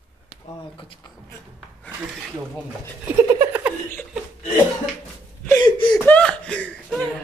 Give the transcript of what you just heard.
Ah, ik had kilo vonden.